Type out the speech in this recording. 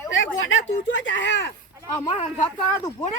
એ ગોડા, તું ચો જાહે? અમાર અંગાત કરા, તું ઊભો રે.